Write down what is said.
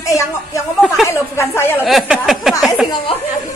Yang ngomong Mae loh, bukan saya loh, guys ya. Mae sih ngomong.